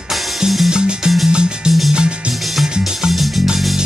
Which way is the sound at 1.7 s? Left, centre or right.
Centre.